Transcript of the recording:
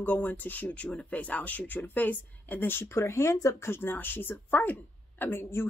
Going to shoot you in the face. I'll shoot you in the face. And then she put her hands up because now she's frightened. I mean, you